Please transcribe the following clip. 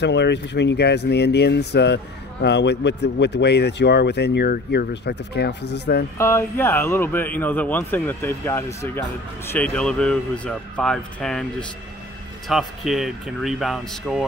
Similarities between you guys and the Indians with the way that you are within your respective campuses then? Yeah, a little bit. You know, the one thing that they've got is they got a Shea Dillavou, who's a 5'10", just tough kid, can rebound, score.